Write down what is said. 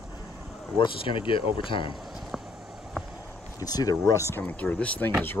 The worse it's going to get over time. You can see the rust coming through. This thing is